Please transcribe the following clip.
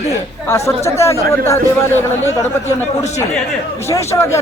ಆ ಸ್ವಚ್ಛತೆ ಆಗಿರುವಂತಹ ದೇವಾಲಯಗಳಲ್ಲಿ ಗಣಪತಿಯನ್ನು ಕೂಡಿಸಿ ವಿಶೇಷವಾಗಿ.